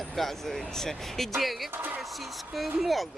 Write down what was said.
Оказується, і діалект російської мови.